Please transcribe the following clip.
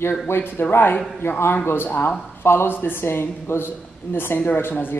Your weight to the right, your arm goes out, follows the same, goes in the same direction as the